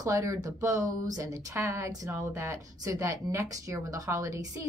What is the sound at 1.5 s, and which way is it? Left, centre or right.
A woman's voice, right.